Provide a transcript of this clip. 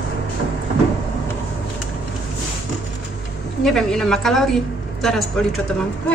Nie wiem, ile ma kalorii, zaraz policzę, to wam wkleję.